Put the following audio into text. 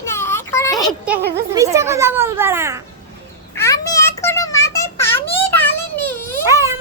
এখন মিথ্যা কথা বলবে না। আমি এখনো মাথায় পানি ঢালিনি। এই।